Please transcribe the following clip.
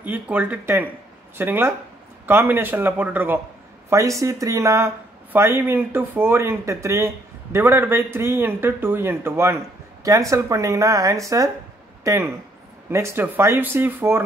Equal to 10. சரிங்களா? காம்பினேஷனில் போட்டுட்ருக்கோம். 5C3னா 5 into 4 into 3 divided by 3 into 2 into 1. Cancel பண்ணிங்கன்னா answer 10. Next 5C4.